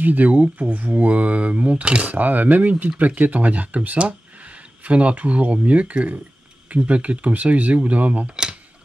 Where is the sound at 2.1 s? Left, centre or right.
Right.